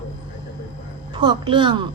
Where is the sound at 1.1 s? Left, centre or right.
Centre.